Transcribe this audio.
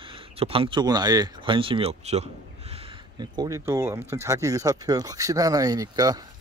저 방 쪽은 아예 관심이 없죠. 꼬리도 아무튼 자기 의사표현 확실한 아이니까.